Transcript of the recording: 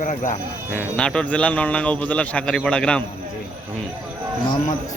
গ্রাম। হ্যাঁ, নাটোর জেলা নলডাঙ্গা উপজেলার শাঁখারিপাড়া গ্রাম। জি। মোহাম্মদ।